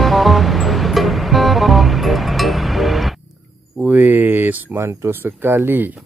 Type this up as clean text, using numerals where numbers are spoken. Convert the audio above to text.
Wis, mantul sekali.